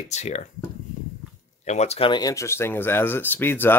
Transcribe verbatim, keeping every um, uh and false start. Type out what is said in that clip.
Here. And what's kinda interesting is as it speeds up,